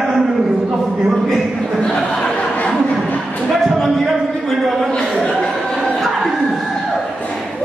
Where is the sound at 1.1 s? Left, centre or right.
Centre.